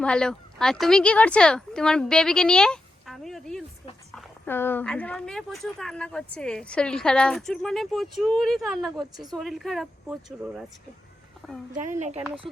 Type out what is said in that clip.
ভালো। আর তুমি কি করছো তোমার বেবিকে নিয়ে? আমিও রিলস করছি। ও। আজ আমার মেয়ে প্রচুর কান্না করছে, শরীর খারাপ? প্রচুর মানে প্রচুরই কান্না করছে, শরীর খারাপ প্রচুর ওর আজকে, জানি না কেন।